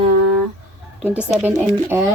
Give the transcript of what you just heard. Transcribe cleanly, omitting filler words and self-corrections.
Na 27 ml.